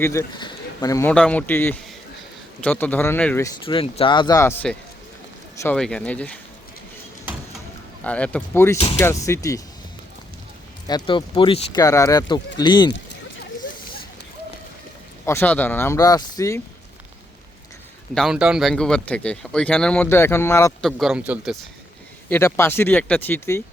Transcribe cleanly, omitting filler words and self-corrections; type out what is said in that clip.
যে মানে মোটামুটি যত ধরনের রেস্টুরেন্ট যা যা আছে সব এখানে। এই যে, আর এত পরিষ্কার সিটি, এত পরিষ্কার আর এত ক্লিন, অসাধারণ। আমরা আসছি ডাউনটাউন ভ্যাঙ্কুভার থেকে, ওইখানের মধ্যে এখন মারাত্মক গরম চলতেছে। এটা পাশেরই একটা সিটি।